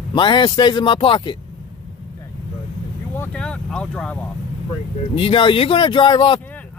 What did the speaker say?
My hand stays in my pocket. Okay. If you walk out, I'll drive off. You know, you're going to drive off.